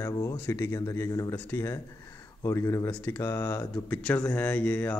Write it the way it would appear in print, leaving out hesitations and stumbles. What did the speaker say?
वो सिटी के अंदर ये यूनिवर्सिटी है और यूनिवर्सिटी का जो पिक्चर्स हैं ये।